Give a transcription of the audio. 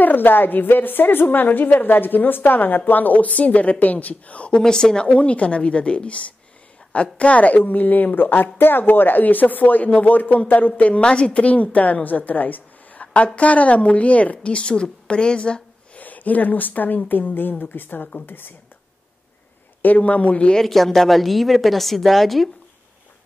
Verdade, ver seres humanos de verdade que não estavam atuando, ou sim, de repente, uma cena única na vida deles. A cara, eu me lembro até agora, isso foi, não vou contar o tempo, mais de 30 anos atrás. A cara da mulher de surpresa, ela não estava entendendo o que estava acontecendo. Era uma mulher que andava livre pela cidade.